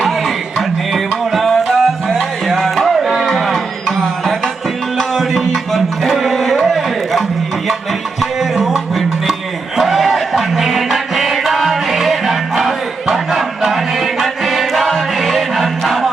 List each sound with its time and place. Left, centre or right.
0.9 s music: centre
4.9 s music: centre
8.4 s music: centre